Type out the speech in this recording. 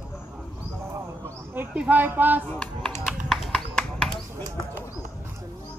85 pass.